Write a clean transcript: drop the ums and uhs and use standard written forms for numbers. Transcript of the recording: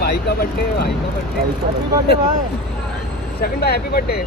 भाई का बर्थडे, भाई का बर्थडे, हैप्पी birthday भाई। सेकंड भाई हैप्पी बर्थडे।